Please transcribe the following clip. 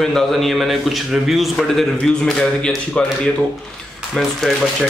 अंदाज़ा नहीं है, मैंने कुछ रिव्यूज़ पढ़े थे, रिव्यूज़ में कह रहे थे कि अच्छी क्वालिटी है, तो मैंने सोचा एक बार चेक।